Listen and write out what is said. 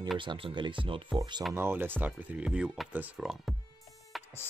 Your Samsung Galaxy Note 4. So now let's start with a review of this ROM.